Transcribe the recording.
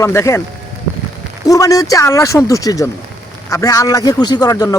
দেখেন, কুরবানি হচ্ছে আল্লাহর সন্তুষ্টির জন্য, আপনি আল্লাহকে খুশি করার জন্য।